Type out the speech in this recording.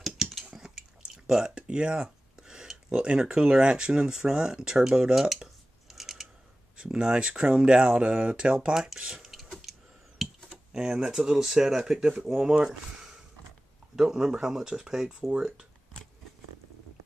But yeah, little intercooler action in the front, turboed up. Some nice chromed out tailpipes. And that's a little set I picked up at Walmart. I don't remember how much I paid for it.